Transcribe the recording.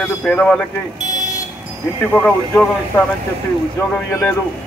పేదవాళ్ళకి ఇంటికి ఒక ఉద్యోగం ఇస్తానని చెప్పి ఉద్యోగం ఇవ్వలేదు.